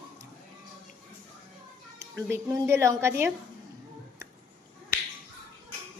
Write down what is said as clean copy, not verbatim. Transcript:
Bit নুন দিয়ে লঙ্কা দিয়ে।